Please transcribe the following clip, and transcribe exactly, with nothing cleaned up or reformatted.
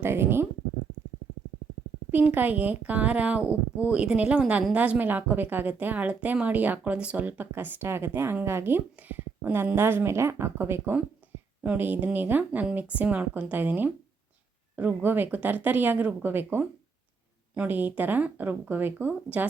ಇದ್ದೀನಿ. ಉಪ್ಪಿನಕಾಯಿಗೆ ಖಾರ, ಉಪ್ಪು ಇದನ್ನೆಲ್ಲ ಒಂದು ಅಂದಾಜು ಮೇಲೆ ಹಾಕ್ಕೋಬೇಕಾಗತ್ತೆ. ಅಳತೆ ಮಾಡಿ ಹಾಕ್ಕೊಳ್ಳೋದು ಸ್ವಲ್ಪ ಕಷ್ಟ ಆಗುತ್ತೆ, ಹಂಗಾಗಿ ಒಂದು ಅಂದಾಜು ಮೇಲೆ ಹಾಕ್ಕೋಬೇಕು. ನೋಡಿ, ಇದನ್ನೀಗ ನಾನು ಮಿಕ್ಸಿ ಮಾಡ್ಕೊತಾ ಇದ್ದೀನಿ. ರುಬ್ಕೋಬೇಕು, ತರ್ತರಿಯಾಗಿ ರುಬ್ಕೋಬೇಕು. ನೋಡಿ, ಈ ಥರ ರುಬ್ಕೋಬೇಕು. ಜಾಸ್ತಿ.